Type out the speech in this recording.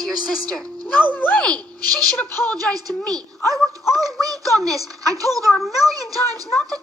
To your sister. No way! She should apologize to me. I worked all week on this. I told her a million times not to.